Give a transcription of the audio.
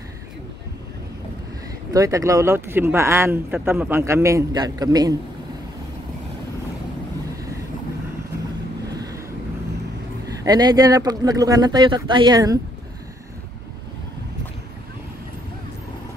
Ito'y taglawlaw ti simbaan. Tata mapan kami, gawi kami. Ay na dyan na pag nagluganan tayo tatayan.